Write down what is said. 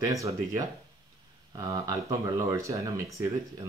പ്രത്യേകം ശ്രദ്ധിക്കുക, അല്പം വെള്ളം ഒഴിച്ച് അതിനെ മിക്സ് ചെയ്ത്.